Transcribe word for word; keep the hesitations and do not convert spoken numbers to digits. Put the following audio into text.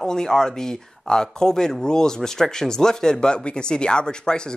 Only are the uh, COVID rules restrictions lifted, but we can see the average price has